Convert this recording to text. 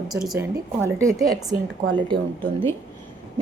Observe చేయండి. Quality అయితే excellent quality ఉంటుంది.